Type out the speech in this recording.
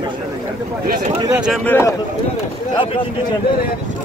İkinci çembere yapın. Yap ikinci çembere.